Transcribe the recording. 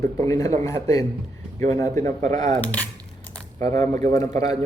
Dugtungin na lang natin. Gawa natin ng paraan para magawa ng paraan.